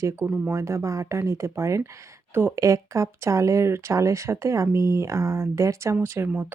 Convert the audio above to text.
যে কোনো ময়দা বা আটা নিতে পারেন। তো ১ কাপ চালের সাথে আমি ১.৫ চামচের মতো।